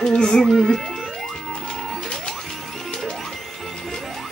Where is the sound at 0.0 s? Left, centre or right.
Left.